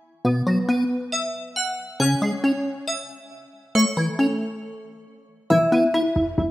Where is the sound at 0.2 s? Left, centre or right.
Centre.